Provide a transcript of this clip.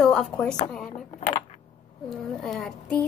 So of course I add my perfume. And I add these.